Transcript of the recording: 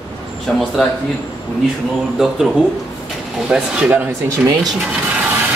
Deixa eu mostrar aqui o nicho novo do Doctor Who, com peças que chegaram recentemente.